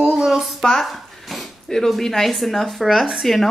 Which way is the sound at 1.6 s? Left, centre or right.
Centre.